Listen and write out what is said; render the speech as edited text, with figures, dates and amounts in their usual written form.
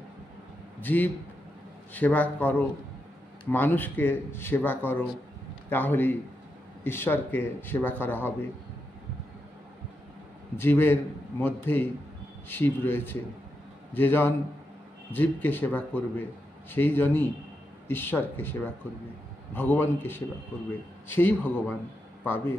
জীব সেবা করো, মানুষকে সেবা করো, তাহলেই ঈশ্বরকে সেবা করা হবে। জীবের মধ্যেই শিব রয়েছে। যেজন জীবকে সেবা করবে সেই জনই ঈশ্বরকে সেবা করবে, ভগবানকে সেবা করবে, সেই ভগবান পাবে।